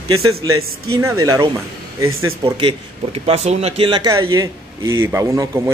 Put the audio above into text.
Que esta es la esquina del aroma. Este es porque pasa uno aquí en la calle y va uno como